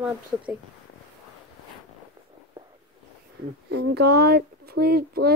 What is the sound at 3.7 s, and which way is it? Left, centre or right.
A woman's voice, right.